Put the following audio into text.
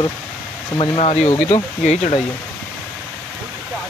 समझ में आ रही होगी तो यही चढ़ाई है।